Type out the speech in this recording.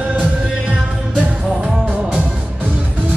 Börjande hav.